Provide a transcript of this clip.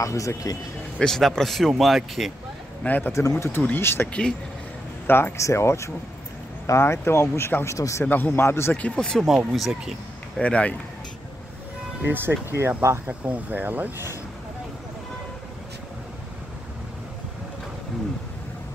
Carros aqui. Vê se dá para filmar aqui, né? Tá tendo muito turista aqui, tá? Que isso é ótimo. Tá? Então alguns carros estão sendo arrumados aqui. Vou filmar alguns aqui. Pera aí. Esse aqui é a barca com velas.